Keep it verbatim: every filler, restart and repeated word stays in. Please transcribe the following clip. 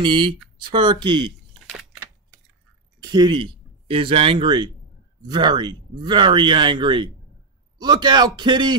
Turkey. Kitty is angry. Very, very angry. Look out, Kitty!